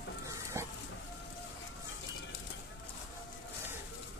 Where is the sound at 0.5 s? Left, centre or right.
Centre.